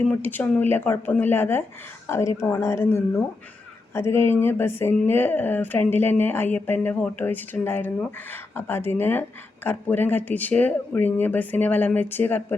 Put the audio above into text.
ബുദ്ധിമുട്ടിച്ചൊന്നുമില്ല, കുഴപ്പമൊന്നുമില്ലാതെ അവർ പോണവരെ നിന്നു. അത് കഴിഞ്ഞ് ബസ്സിന്റെ ഫ്രണ്ടിൽ തന്നെ അയ്യപ്പന്റെ ഫോട്ടോ വെച്ചിട്ടുണ്ടായിരുന്നു. അപ്പം അതിന് കർപ്പൂരം കത്തിച്ച് ഉഴിഞ്ഞ് ബസ്സിനെ വലം വെച്ച് കർപ്പൂരം.